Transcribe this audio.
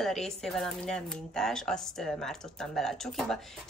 A részével, ami nem mintás, azt mártottam bele a csokiba.